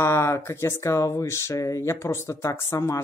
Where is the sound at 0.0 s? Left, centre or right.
Left.